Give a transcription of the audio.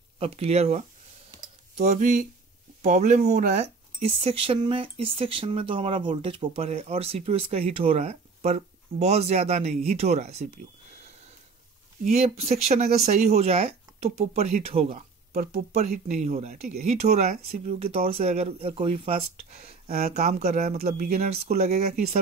अब क्लियर हुआ। तो अभी प्रॉब्लम हो रहा है इस सेक्शन में, इस सेक्शन में तो हमारा वोल्टेज प्रॉपर है और सीपीयू इसका हीट हो रहा है, पर बहुत ज़्यादा नहीं हीट हो रहा है सीपीयू। ये सेक्शन अगर सही हो जाए तो प्रॉपर हीट होगा, पर प्रॉपर हीट नहीं हो रहा है, ठीक है। हीट हो रहा है सीपीयू के तौर से, अगर कोई फास्ट काम कर रहा है, मतलब बिगिनर्स को लगेगा कि सब।